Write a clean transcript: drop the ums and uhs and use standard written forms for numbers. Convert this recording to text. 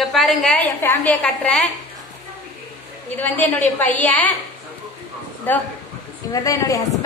பாருங்க, என் ஃபேமிலியை காட்டுறேன். இது வந்து என்னுடைய பையன். இதோ இவர் தான் என்னுடைய ஹஸ்பண்ட்.